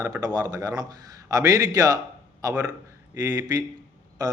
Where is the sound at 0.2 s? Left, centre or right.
Right.